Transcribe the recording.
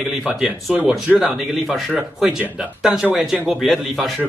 那个理发店，所以我知道那个理发师会剪的。但是我也见过别的理发师。